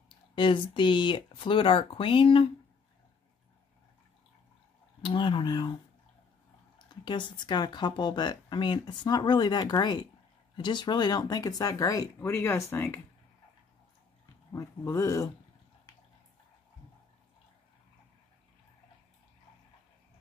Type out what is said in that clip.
Is the Fluid Art Queen. I don't know. I guess it's got a couple, but I mean, it's not really that great. I just really don't think it's that great. What do you guys think? Like, bleh.